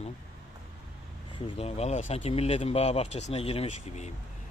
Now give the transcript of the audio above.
Şurada vallahi sanki milletin bağ bahçesine girmiş gibiyim.